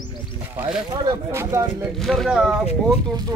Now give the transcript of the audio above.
Fire ఎప్పుడు దాన్ని రెగ్యులర్గా పోతుంటూ.